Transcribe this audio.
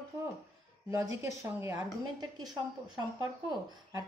লজিকের সঙ্গে আর্গুমেন্টের কি সম্পর্ক আর।